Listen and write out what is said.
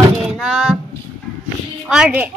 Di na. Arde.